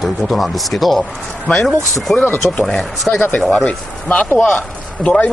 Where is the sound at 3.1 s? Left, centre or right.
Centre.